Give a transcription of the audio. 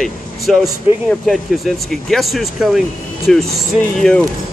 So speaking of Ted Kaczynski, guess who's coming to see you?